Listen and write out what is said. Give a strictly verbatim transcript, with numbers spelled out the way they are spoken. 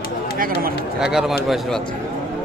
এগারো মাস। এগারো মাস বয়সের বাচ্চা।